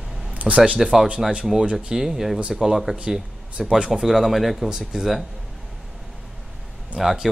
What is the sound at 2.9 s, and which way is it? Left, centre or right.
Speech, right.